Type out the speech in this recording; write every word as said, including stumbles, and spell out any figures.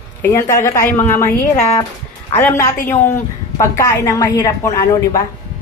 Ganyan talaga tayo mga mahirap. Alam natin yung pagkain ng mahirap kung ano, di ba?